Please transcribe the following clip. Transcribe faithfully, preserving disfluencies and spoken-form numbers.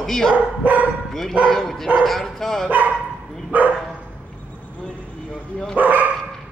Heel. Good heel. We did it without a tug. Good heel. Good heel. Heel.